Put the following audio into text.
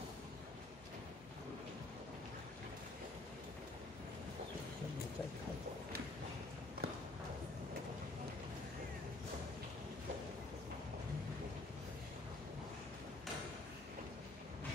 水真的在开。